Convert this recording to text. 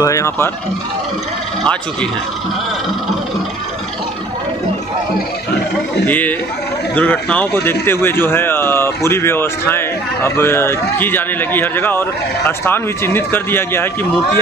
है यहाँ पर आ चुकी हैं। ये दुर्घटनाओं को देखते हुए जो है पूरी व्यवस्थाएं अब की जाने लगी हर जगह और स्थान भी चिन्हित कर दिया गया है कि मूर्तियां।